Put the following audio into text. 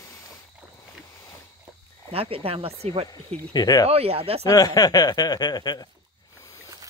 Now get down, let's see what he... Yeah. Oh, yeah, that's okay.